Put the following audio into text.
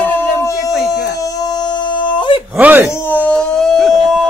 Hoi.